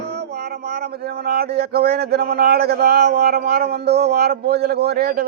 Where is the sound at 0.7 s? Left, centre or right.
Right.